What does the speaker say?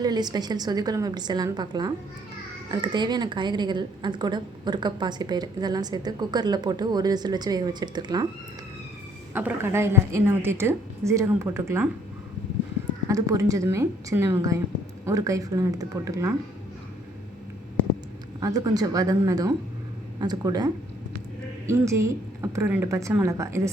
Tirunelveli special சொதி குழம்பு எப்படி செய்யலான்னு பார்க்கலாம். அதுக்கு தேவையான காய்கறிகள், அது கூட ஒரு கப் பாசிப்பயிறு, இதெல்லாம் சேர்த்து குக்கரில் போட்டு ஒரு விசில் வச்சு வேக வச்சு எடுத்துக்கலாம். அப்புறம் கடாயில் எண்ணெய் ஊற்றிட்டு ஜீரகம் போட்டுக்கலாம். அது பொரிஞ்சதுமே சின்ன வெங்காயம் ஒரு கை ஃபுல்லாக எடுத்து போட்டுக்கலாம். அது கொஞ்சம் வதங்கினதும் அது கூட இஞ்சி, அப்புறம் 2 பச்சை மிளகாய் இதை.